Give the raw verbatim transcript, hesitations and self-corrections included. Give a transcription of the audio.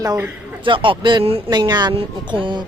เราจะออกเดินในงานคง